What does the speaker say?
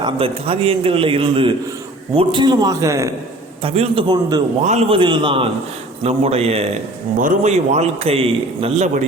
அந்த காரியங்களில் இருந்து முற்றிலுமாக தவிர்ந்து கொண்டு வாழ்வதில்தான் நம்முடைய மறுமை வாழ்க்கை நல்லபடி.